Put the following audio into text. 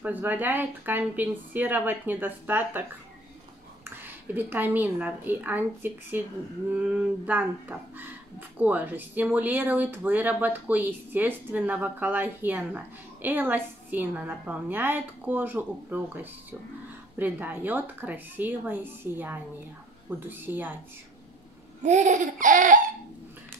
Позволяет компенсировать недостаток витаминов и антиоксидантов в коже, стимулирует выработку естественного коллагена и эластина, наполняет кожу упругостью, придает красивое сияние. Буду сиять.